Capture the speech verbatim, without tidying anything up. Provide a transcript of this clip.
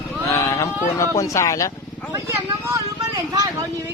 อ่าคำคูณมาพ่นทรายแล้ว มาเยี่ยมน้ำโม่หรือมาเล่นไพ่เขานี่?